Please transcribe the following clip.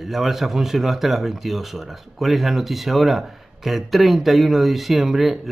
La balsa funcionó hasta las 22 horas. ¿Cuál es la noticia ahora? Que el 31 de diciembre